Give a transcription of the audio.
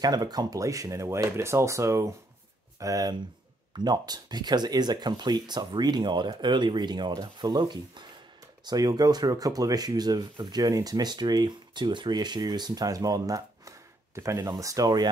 Kind of a compilation in a way, but it's also not, because it is a complete sort of reading order, early reading order for Loki. So you'll go through a couple of issues of Journey into Mystery, 2 or 3 issues, sometimes more than that, depending on the story.